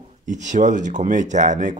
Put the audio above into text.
ikibazo gikomeye cyane.